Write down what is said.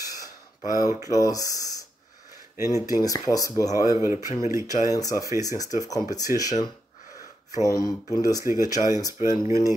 Buyout clause, anything is possible. However, the Premier League giants are facing stiff competition from Bundesliga giants Bayern Munich.